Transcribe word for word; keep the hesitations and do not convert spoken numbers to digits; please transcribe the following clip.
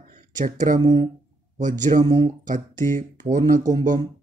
చక్రము, వజ్రము, కత్తి, పూర్ణకుంభం.